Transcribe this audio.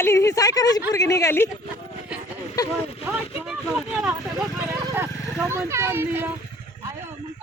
ही सायकराची पोरगी निघाली. कमन चालली या.